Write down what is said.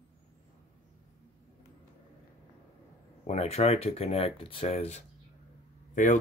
When I try to connect, it says, failed